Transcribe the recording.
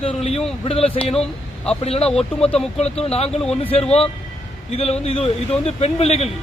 விடுதலை செய்யணும். அப்படி இல்லைன்னா ஒட்டுமொத்த முக்குலத்தோரும் நாங்களும் ஒன்று சேருவோம். இதுல வந்து இது வந்து பெண் பிள்ளைகள்.